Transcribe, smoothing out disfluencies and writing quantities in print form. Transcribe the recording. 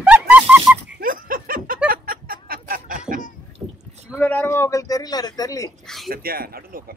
இவ்வளவு நேரமா உங்களுக்கு தெரியல, எனக்கு தெரியல. சத்யா நடுவுல உட்காரு.